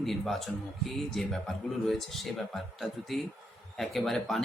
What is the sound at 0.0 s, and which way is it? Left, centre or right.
Speech, centre.